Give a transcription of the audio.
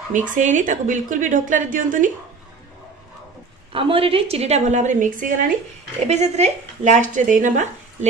Mix ହେଇନି, ତାକୁ ବିଲକୁଲ ବି ଢୋକଲାରେ ଦିଅନ୍ତୁନି। ଆମର ଏଠି ଚିନିଟା ଭଲ ଭାବରେ ମିକ୍ସ ହେଇଗଲାଣି। ଏବେ ସେଥିରେ ଲାଷ୍ଟରେ ଦେଇନେବା।